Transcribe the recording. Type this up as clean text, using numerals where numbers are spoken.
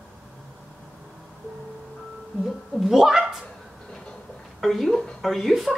What? Are you fucking